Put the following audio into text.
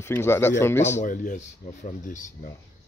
Things like that from this? Palm oil, yes, from this, you know.